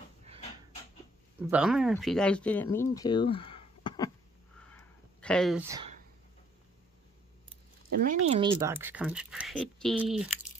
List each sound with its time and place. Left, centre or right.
1.5 s speech: centre
4.7 s a sound: centre
7.9 s speech: right
8.3 s speech: centre